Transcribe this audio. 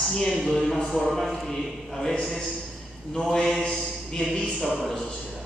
Haciendo de una forma que a veces no es bien vista por la sociedad.